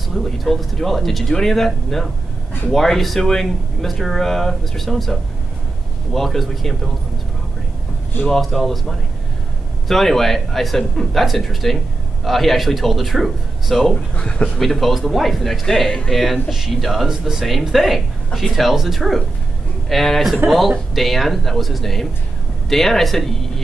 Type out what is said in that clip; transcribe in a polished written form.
Absolutely. He told us to do all that. Did you do any of that? No. Why are you suing Mr. So-and-so? Well, because we can't build on this property. We lost all this money. So anyway, I said, that's interesting. He actually told the truth. So we deposed the wife the next day, and she does the same thing. She tells the truth. And I said, well, Dan, that was his name. Dan, I said,